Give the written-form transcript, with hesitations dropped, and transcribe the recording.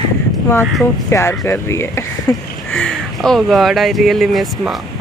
माँ को प्यार कर रही है। Oh God, I really miss माँ।